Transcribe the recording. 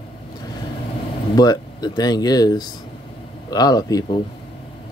But the thing is, a lot of people